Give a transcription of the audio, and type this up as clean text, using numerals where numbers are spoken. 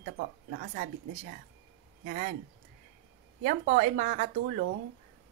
Ito po, nakasabit na siya. Yan. Yan po ay makakatulong.